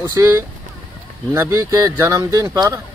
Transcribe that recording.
उसी नबी के जन्मदिन पर।